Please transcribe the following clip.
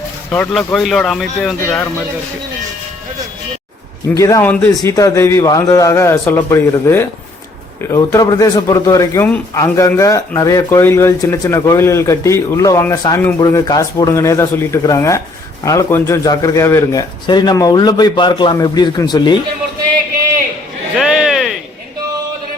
டோட்டலாக கோயிலோட அமைப்பே வந்து வேற மாதிரி தான் இருக்கு. இங்கே தான் வந்து சீதாதேவி வாழ்ந்ததாக சொல்லப்படுகிறது. உத்தரப்பிரதேச பொறுத்த வரைக்கும் அங்கங்கே நிறைய கோயில்கள், சின்ன சின்ன கோயில்கள் கட்டி உள்ளே வாங்க, சாமி கும்பிடுங்க, காசு போடுங்கன்னே தான் சொல்லிட்டு இருக்கிறாங்க. அதனால கொஞ்சம் ஜாக்கிரதையாகவே இருங்க. சரி, நம்ம உள்ளே போய் பார்க்கலாம் எப்படி இருக்குன்னு சொல்லி. ஜெய்.